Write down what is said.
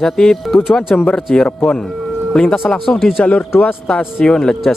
Jati tujuan Jember Cirebon, melintas langsung di jalur 2 stasiun Leces.